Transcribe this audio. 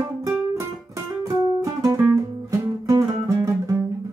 (no speech)